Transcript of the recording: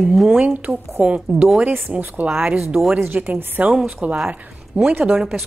Muito com dores musculares, dores de tensão muscular, muita dor no pescoço.